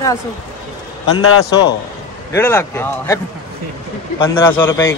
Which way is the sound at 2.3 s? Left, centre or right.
Centre.